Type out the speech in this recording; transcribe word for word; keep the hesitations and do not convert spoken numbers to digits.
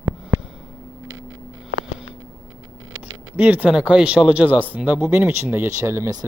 Bir tane kayış alacağız aslında. Bu benim için de geçerli mesela.